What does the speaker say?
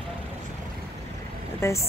This